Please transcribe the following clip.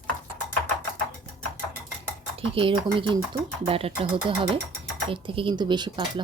ঠিক এইরকমই কিন্তু ব্যাটারটা হতে হবে, এর থেকে কিন্তু বেশি পাতলা।